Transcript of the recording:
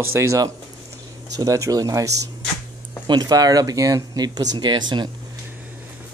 Stays up, so that's really nice. Went to fire it up again, need to put some gas in it.